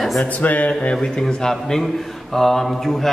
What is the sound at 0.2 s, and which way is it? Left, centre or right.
Speech, left.